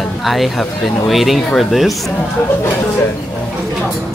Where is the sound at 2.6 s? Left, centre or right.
Left.